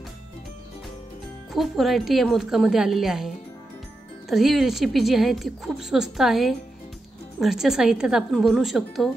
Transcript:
खूप व्हरायटी या मोदकामध्ये आलेली आहे. तर ही रेसिपी जी आहे ती खूप स्वस्त आहे, घरच्या साहित्यात आपण बनवू शकतो.